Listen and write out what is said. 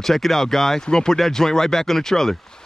Check it out, guys. We're gonna put that joint right back on the trailer.